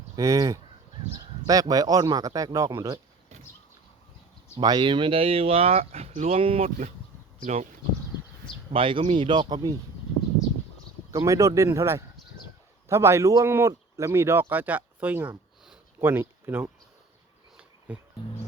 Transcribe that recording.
นี่ แตกใบอ่อนมาก็แตกดอกมาด้วย ใบไม่ได้ว่าร่วงหมดนะพี่น้อง ใบก็มีดอกก็มี ก็ไม่โดดเด่นเท่าไหร่ ถ้าใบร่วงหมดแล้วมีดอกก็จะสวยงาม กว่านี้พี่น้อง